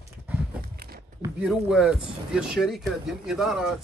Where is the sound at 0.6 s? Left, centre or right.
Right.